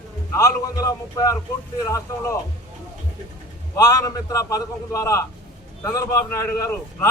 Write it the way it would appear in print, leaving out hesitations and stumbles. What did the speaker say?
436 కోట్లు ఈ రాష్ట్రంలో వాహన మిత్ర పథకం ద్వారా చంద్రబాబు నాయుడు గారు.